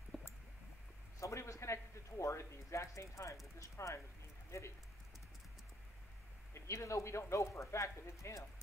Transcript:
Somebody was connected to Tor at the exact same time that this crime was being committed. And even though we don't know for a fact that it's him,